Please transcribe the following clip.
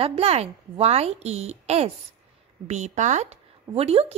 Blank, YES. B part, would you